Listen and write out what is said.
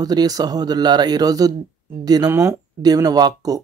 సహోదరి సహోదరులారా, ఈరోజు దినము దేవుని వాక్కు.